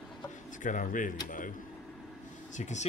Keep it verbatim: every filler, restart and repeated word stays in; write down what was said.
Let's go down really low. So you can see.